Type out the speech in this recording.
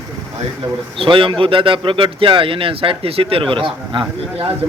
હા, એટલા વર્ષ. સ્વયંભૂ દાદા પ્રગટ થયા એને 60થી 70 વર્ષ. હા. એટલે આ.